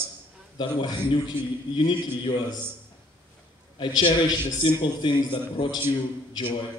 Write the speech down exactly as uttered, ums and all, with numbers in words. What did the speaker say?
That were uniquely, uniquely yours. I cherish the simple things that brought you joy.